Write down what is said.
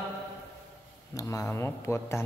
No mas muab pua tag.